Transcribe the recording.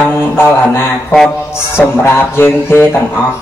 ដល់អនាគតសម្រាប់យើងគេទាំងអស់។